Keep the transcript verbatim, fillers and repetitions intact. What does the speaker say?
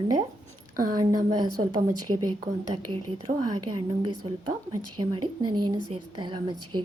ಅಣ್ಣ ಸ್ವಲ್ಪ ಮಜ್ಜಿಗೆ ಬೇಕು ಅಂತ ಕೇಳಿದರು. ಹಾಗೆ ಅಣ್ಣಂಗೆ ಸ್ವಲ್ಪ ಮಜ್ಜಿಗೆ ಮಾಡಿ, ನಾನು ಏನು ಸೇರಿಸ್ತಾ ಇಲ್ಲ ಮಜ್ಜಿಗೆ.